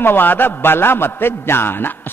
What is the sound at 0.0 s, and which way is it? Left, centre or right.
A man's voice, left.